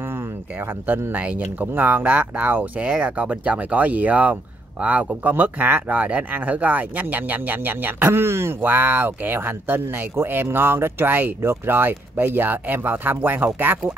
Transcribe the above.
Kẹo hành tinh này nhìn cũng ngon đó. Đâu, xé ra coi bên trong này có gì không? Wow, cũng có mứt hả? Rồi để anh ăn thử coi. Nhăm nhăm nhăm nhăm nhăm nhăm. Wow, kẹo hành tinh này của em ngon đó Trey. Được rồi, bây giờ em vào tham quan hồ cá của.